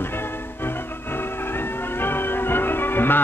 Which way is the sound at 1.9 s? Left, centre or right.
Left.